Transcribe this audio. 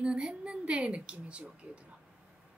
했는데의 느낌이지, 여기 얘들아.